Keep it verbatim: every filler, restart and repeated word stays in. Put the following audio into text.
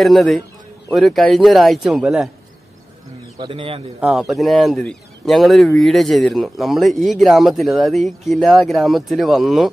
വരുന്നത് ഒരു കഴിഞ്ഞ ഒരാഴ്ച മുമ്പ് അല്ലേ? പതിനേഴാം തീയതി. ആ പതിനേഴാം തീയതി ഞങ്ങളൊരു വീഡിയോ ചെയ്തിരുന്നു. നമ്മൾ ഈ ഗ്രാമത്തിൽ, അതായത് ഈ കില ഗ്രാമത്തിൽ വന്നു.